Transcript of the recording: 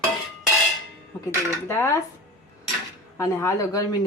મૂકી દઈએ ગ્લાસ અને હાલો ગરમીની.